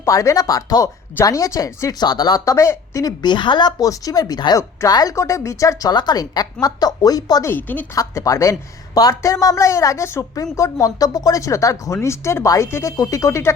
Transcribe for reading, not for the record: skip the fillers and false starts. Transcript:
পারবে না পার্থ, জানিয়েছেন শীর্ষ আদালত। তবে তিনি বেহালা পশ্চিমের বিধায়ক। ট্রায়াল কোর্টে বিচার চলাকালীন একমাত্র ওই পদেই তিনি থাকতে পারবেন। পার্থের মামলায় এর আগে সুপ্রিম কোর্ট মন্তব্য করেছিল, তার ঘনিষ্ঠের বাড়ি থেকে কোটি কোটি টাকা।